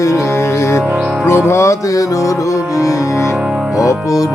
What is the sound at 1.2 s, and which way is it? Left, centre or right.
Music, left.